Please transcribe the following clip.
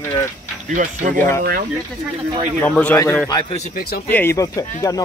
You guys swivel him around? You're right here. Numbers over here. Am I supposed to pick something? Yeah, you both pick. You got numbers.